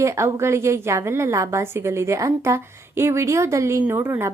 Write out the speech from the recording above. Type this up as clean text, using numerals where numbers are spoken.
ಅವುಗಳಿಗೆ ಯಾವೆಲ್ಲ ಲಾಭ ಸಿಗಲಿದೆ ಅಂತ ಈ ವಿಡಿಯೋದಲ್ಲಿ ನೋಡೋಣ.